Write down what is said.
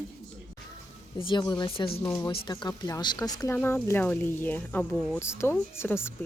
З'явилася знову ось така пляшка скляна для олії або оцту з.